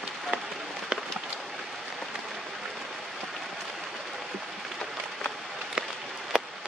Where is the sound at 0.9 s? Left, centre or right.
Centre.